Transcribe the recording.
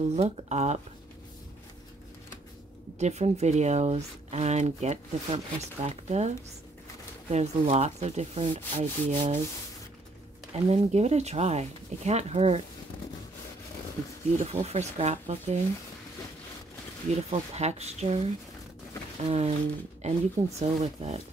Look up different videos and get different perspectives. There's lots of different ideas, and then give it a try. It can't hurt. It's beautiful for scrapbooking, beautiful texture, and you can sew with it.